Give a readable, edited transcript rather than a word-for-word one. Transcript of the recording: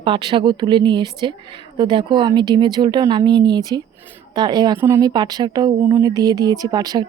পাট শাকও তুলে নিয়ে এসছে। তো দেখো আমি ডিমের ঝোলটাও নামিয়ে নিয়েছি। তা এখন আমি পাট শাকটাও উনুনে দিয়ে দিয়েছি। পাট শাকটা।